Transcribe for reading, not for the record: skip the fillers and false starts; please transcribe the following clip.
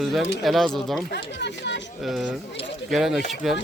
Elazığ'dan gelen ekipler.